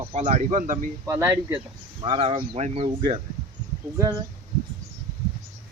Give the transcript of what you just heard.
પલાળી કોણ તમે? પલાળી કે. મારા હવે મય મય ઉગે છે. ઉગે છે.